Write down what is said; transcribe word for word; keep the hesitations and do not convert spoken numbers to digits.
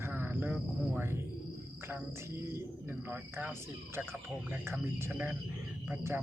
หาฤกษ์หวย ครั้งที่ หนึ่งร้อยเก้าสิบ จากกับผมและคามินชาแนลประจำ